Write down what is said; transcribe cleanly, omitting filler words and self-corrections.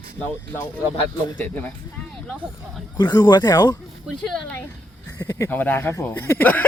เราพัดลง7ใช่ไหม ใช่เรา6 on คุณคือหัวแถว คุณชื่ออะไร ธรรมดาครับผม